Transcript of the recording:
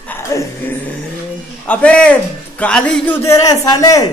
अबे गाली क्यों दे रहा है साले?